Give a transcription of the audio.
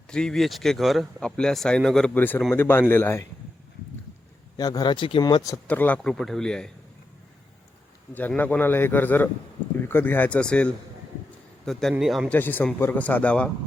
3 BHK घर आपल्या साईनगर परिसरमध्ये बांधलेलं आहे. या घराची किंमत 70 लाख रुपये ठेवली आहे. ज्यांना कोणाला हे घर जर विकत घ्यायचं असेल तर त्यांनी आमच्याशी संपर्क साधावा.